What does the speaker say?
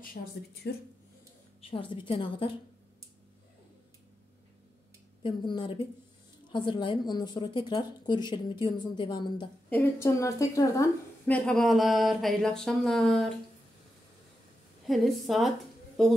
Şarjı bitiyor. Şarjı bitene kadar ben bunları bir hazırlayayım. Ondan sonra tekrar görüşelim videomuzun devamında. Evet canlar, tekrardan merhabalar, hayırlı akşamlar. Henüz saat 9.